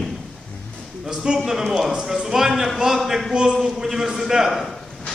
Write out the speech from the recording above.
Наступна вимога – скасування платних послуг в університетах.